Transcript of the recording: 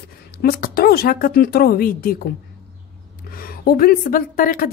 ما تقطعوش هكا تنطروه بيديكم. وبالنسبة للطريقة.